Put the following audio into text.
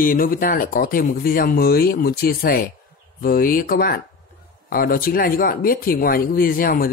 Thì Nobita lại có thêm một cái video mới muốn chia sẻ với các bạn. Đó chính là như các bạn biết thì ngoài những video mà